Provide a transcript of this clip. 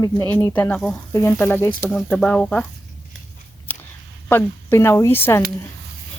Nainitan ako. Ganyan pala guys pag magtrabaho ka. Pag pinawisan.